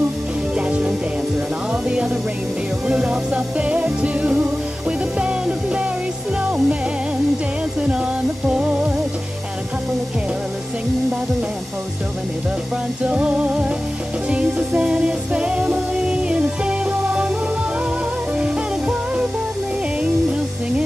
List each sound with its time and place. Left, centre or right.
0.6 s music: centre
8.5 s music: centre
13.0 s music: centre
18.4 s music: centre